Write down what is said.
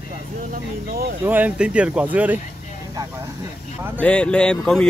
Quả dưa 5.000 thôi. Đúng rồi, em tính tiền quả dưa đi. Lê em có người.